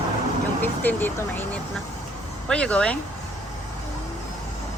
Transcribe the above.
Yung 15 dito, mainit na. Where you going?